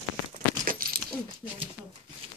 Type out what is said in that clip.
Oh, no.